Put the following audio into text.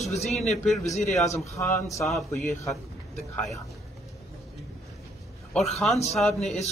वजीर ने फिर वजीर आजम खान साहब को ये खत दिखाया और खान साहब ने इस।